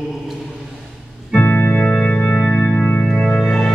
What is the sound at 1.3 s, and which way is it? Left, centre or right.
Organ, left.